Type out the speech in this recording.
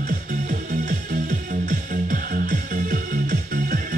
(no speech)